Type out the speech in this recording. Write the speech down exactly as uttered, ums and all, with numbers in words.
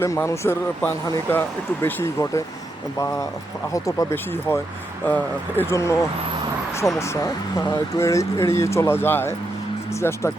মানুষের প্রাণহানিটা একটু বেশি ঘটে বা আহতটা বেশি হয়, এজন্য সমস্যা, একটু এড়িয়ে চলা যায় চেষ্টা।